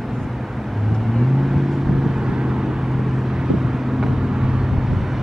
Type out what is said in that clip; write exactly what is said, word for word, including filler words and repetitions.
(no speech)